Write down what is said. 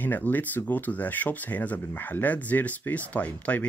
هنا let's go to the shops، هي نذهب للمحلات، there space time. طيب.